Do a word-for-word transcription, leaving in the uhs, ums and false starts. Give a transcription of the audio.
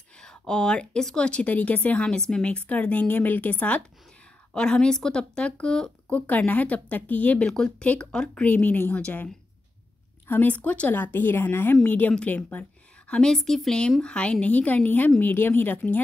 और इसको अच्छी तरीके से हम इसमें मिक्स कर देंगे मिल्क के साथ। और हमें इसको तब तक कुक करना है तब तक कि ये बिल्कुल थिक और क्रीमी नहीं हो जाए। हमें इसको चलाते ही रहना है मीडियम फ्लेम पर। हमें इसकी फ्लेम हाई नहीं करनी है, मीडियम ही रखनी है।